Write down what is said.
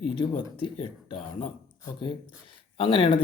28 ആണ്. ഓക്കെ, അങ്ങനെയാണ്.